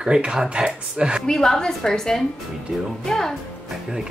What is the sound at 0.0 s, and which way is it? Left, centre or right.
Speech, right.